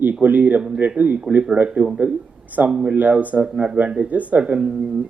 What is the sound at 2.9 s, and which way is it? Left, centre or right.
Speech, right.